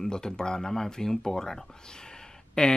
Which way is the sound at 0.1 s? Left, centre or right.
Left.